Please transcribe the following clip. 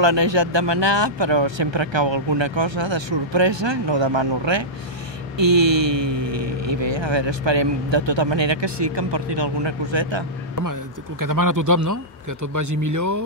Planejat demanar, però sempre cau alguna cosa de sorpresa, no demano res. I bé, a veure, esperem de tota manera que sí, que em portin alguna coseta. Home, el que demana tothom, no? Que tot vagi millor.